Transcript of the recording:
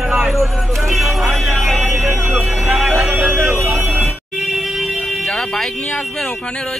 যারা বাইক নিয়ে আসবেন ওখানে রয়েছে।